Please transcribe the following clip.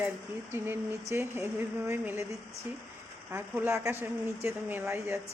আর কি, টিনের নিচে এইভাবে মেলে দিচ্ছি, আর খোলা আকাশের নিচে তো মেলাই যাচ্ছে।